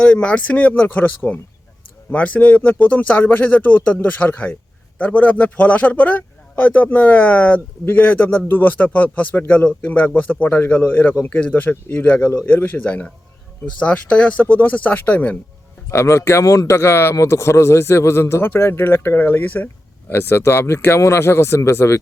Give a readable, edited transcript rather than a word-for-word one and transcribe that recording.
এই মার্সিনেই আপনার খরচ কম। মার্সিনে আপনার প্রথম চাষবাসে যে একটু অত্যন্ত সার খায়, তারপরে আপনার ফল আসার পরে হয়তো আপনার বিঘে হয়তো আপনার 2 বস্তা ফসফেট গেল কিংবা 1 বস্তা পটাশ গেল, এরকম কেজি 10 ইউরিয়া গেল, এর বেশি যায় না। কিন্তু চাষটাই হচ্ছে প্রথম হচ্ছে চাষটাই মেন। আপনার কেমন টাকা মতো খরচ হয়েছে এ পর্যন্ত? আমার প্রায় 1.5 লাখ টাকা লেগেছে। আচ্ছা, তো আপনি কেমন আশা করছেন বেচা?